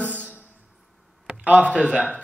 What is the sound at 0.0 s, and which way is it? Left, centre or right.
Music, left.